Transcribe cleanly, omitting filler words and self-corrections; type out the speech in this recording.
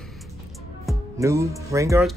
New rain guards.